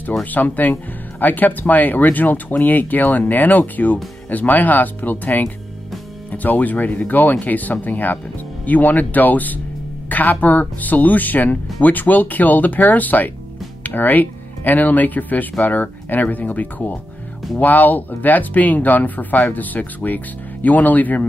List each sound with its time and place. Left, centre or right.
0.2 s speech: left